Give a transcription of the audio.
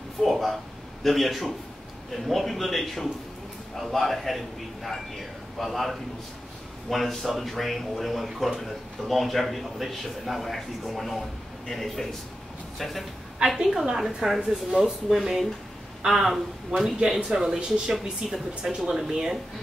Before about living your truth. And more people live their truth, a lot of headache will be not there. But a lot of people want to sell the dream, or they want to get caught up in the longevity of a relationship and not what's actually going on in their face. Sense? I think a lot of times as most women, when we get into a relationship, we see the potential in a man.